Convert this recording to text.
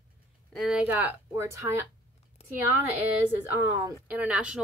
And they got where Tiana is International.